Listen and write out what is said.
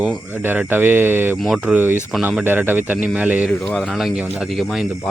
டேரெக்டாகவே motor use பண்ணாமல் டேரெக்டாகவே தண்ணி மேலே ஏறிடும். அதனால் இங்கே வந்து அதிகமாக இந்த.